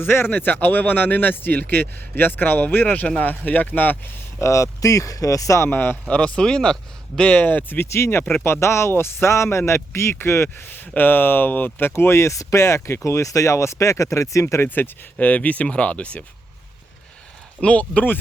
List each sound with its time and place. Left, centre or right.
0.0 s speech: left
0.3 s a man's voice: left
4.4 s speech: left
5.6 s speech: left
6.1 s speech: left
7.3 s a man's voice: left
7.9 s speech: left
8.4 s speech: left
10.7 s speech: left
13.1 s speech: left
14.8 s speech: left
17.6 s speech: left